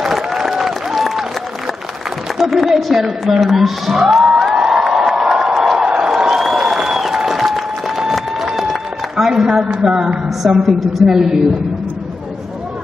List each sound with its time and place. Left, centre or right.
0.0 s applause: centre
2.3 s speech: centre
4.4 s crowd: centre
5.9 s crowd: centre
6.1 s applause: centre
9.8 s a woman's voice: centre